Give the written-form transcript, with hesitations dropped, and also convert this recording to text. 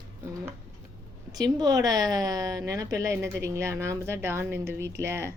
ஆமாம், சிம்புவோட நினப்பெல்லாம் என்ன தெரியுங்களா? நாம் தான் டான் இந்த வீட்டில்.